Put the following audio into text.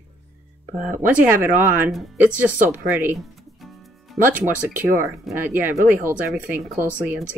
But once you have it on, it's just so pretty. Much more secure. Yeah, it really holds everything closely in.